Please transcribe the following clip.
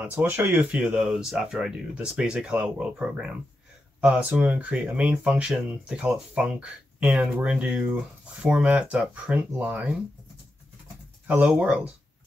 So I'll show you a few of those after I do this basic hello world program. So we're going to create a main function, they call it func, and we're going to do format.println hello world.